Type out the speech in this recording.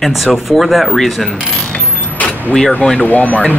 And so for that reason, we are going to Walmart. And